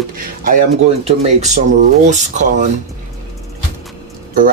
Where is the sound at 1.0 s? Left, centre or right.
Centre.